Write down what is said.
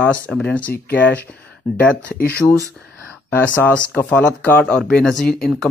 Emergency cash death issues, Ehsaas Kafalat card और Benazir income.